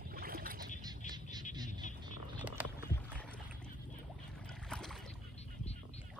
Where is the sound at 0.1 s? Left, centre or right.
Right.